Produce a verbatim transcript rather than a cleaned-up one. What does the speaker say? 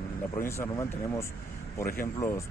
En la provincia de San Román tenemos, por ejemplo,